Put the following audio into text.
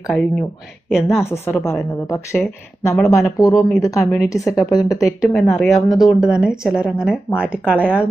കഴിഞ്ഞു എന്ന് അസസർ പറയുന്നത്. പക്ഷേ നമ്മൾ മനഃപൂർവ്വം ഇത് കമ്മ്യൂണിറ്റി സെറ്റപ്പ് കൊണ്ട് തെറ്റും എന്നറിയാവുന്നത് കൊണ്ട് തന്നെ ചിലരങ്ങനെ മാറ്റി കളയാൻ.